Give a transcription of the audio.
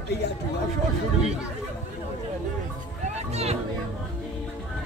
Sure should be.